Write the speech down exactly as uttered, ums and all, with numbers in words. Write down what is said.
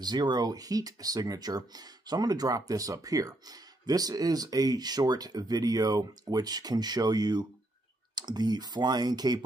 Zero heat signature. So I'm gonna drop this up here. This is a short video which can show you the flying capability.